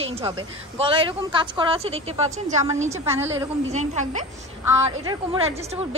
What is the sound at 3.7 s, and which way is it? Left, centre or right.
A woman's voice, right.